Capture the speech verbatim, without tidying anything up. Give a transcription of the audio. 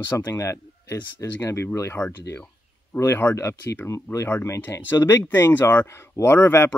Something that is, is gonna be really hard to do, really hard to upkeep and really hard to maintain. So the big things are water evaporation.